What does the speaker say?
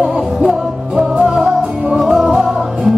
Oh, oh, oh.